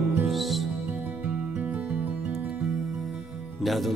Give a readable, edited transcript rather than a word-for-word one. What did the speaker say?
Now the